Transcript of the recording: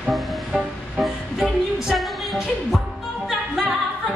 Then you gentlemen can wipe off that laugh from